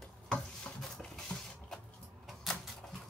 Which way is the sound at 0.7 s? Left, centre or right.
Centre.